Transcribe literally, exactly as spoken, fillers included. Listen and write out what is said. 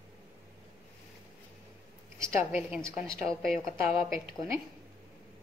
Stove వెలిగించుకొని stove పై ఒక తవా పెట్టుకొని.